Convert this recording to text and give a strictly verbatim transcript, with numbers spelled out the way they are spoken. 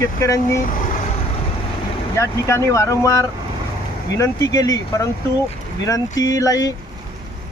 शेतकऱ्यांनी या ठिकाणी वारंवार विनंती केली, परंतु विनंतीलाही.